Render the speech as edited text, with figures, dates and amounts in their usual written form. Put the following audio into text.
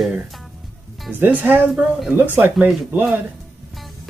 Is this Hasbro? It looks like Major Blood.